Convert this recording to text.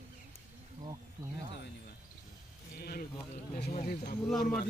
শক্ত হ্যাঁ।